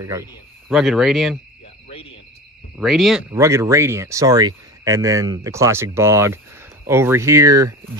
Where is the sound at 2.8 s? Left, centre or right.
Centre.